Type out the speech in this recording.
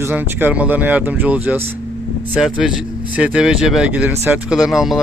Cüzdanı çıkarmalarına yardımcı olacağız. STVC belgelerini, sertifikalarını almalarına